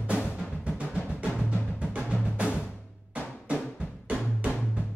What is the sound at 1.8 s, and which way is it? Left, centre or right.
Music, right.